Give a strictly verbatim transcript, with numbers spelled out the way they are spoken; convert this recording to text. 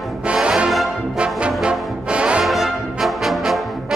(no speech)